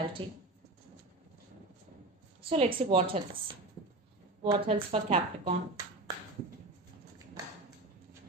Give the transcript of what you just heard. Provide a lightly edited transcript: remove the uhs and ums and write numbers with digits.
So let's see what else. What else for Capricorn?